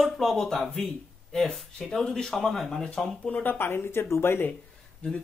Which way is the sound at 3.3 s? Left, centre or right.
Left.